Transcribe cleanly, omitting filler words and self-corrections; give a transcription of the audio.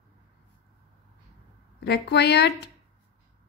Required.